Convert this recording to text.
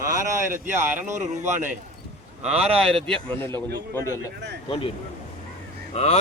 6600 ரூபாண்ணே. 6000 மண்ணு இல்லை, கொஞ்சம் தோண்டி இல்லை, தோண்டி இல்லை.